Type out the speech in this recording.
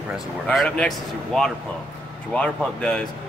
Compressor works. All right, up next is your water pump. What your water pump does